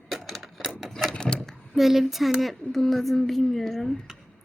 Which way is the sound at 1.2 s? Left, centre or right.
Left.